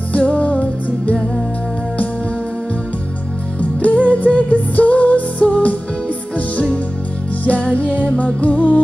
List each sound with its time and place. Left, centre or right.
0.1 s music: left
3.5 s music: left
7.7 s music: left